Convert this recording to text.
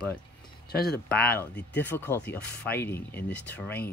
But in terms of the battle, the difficulty of fighting in this terrain.